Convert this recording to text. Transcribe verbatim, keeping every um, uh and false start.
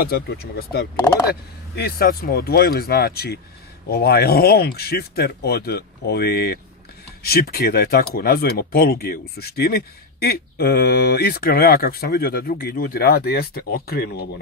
Zato ćemo ga staviti ovdje. I sad smo odvojili, znači, ovaj long shifter od ove šipke, da je tako nazovemo, poluge u suštini. I e, iskreno ja kako sam vidio da drugi ljudi rade, jeste okrenu ovo.